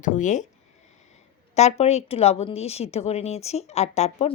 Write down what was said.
ধুয়ে তারপরে একটু লবণ দিয়ে সিদ্ধ করে নিয়েছি। আর তারপর